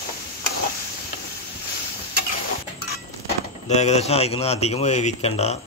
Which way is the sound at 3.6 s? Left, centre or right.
Left.